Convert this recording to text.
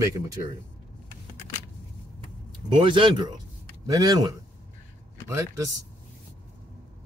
Making material. Boys and girls, men and women, right? This.